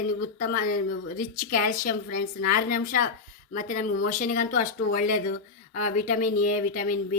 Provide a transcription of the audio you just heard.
ಉತ್ತಮ rich calcium friends, ನಾರಿನಂಶ ಮತ್ತು ನಮಗೆ ಮೋಷನಿಗಂತೂ ಅಷ್ಟು ಒಳ್ಳೆಯದು. Vitamin A, vitamin B.